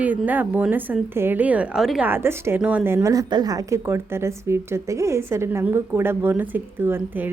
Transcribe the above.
ಇಂದ ಬೋನಸ್ ಅಂತ ಹೇಳಿ ಅವ್ರಿಗೆ ಆದಷ್ಟು ಏನೋ ಒಂದು ಎನ್ವಲಪಲ್ಲಿ ಹಾಕಿ ಕೊಡ್ತಾರೆ ಸ್ವೀಟ್ ಜೊತೆಗೆ. ಈ ಸರಿ ನಮಗೂ ಕೂಡ ಬೋನಸ್ ಸಿಕ್ತು ಅಂತ ಹೇಳಿ.